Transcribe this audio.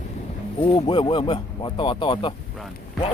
오, 뭐야, 뭐야, 뭐야. 왔다, 왔다, 왔다. Run.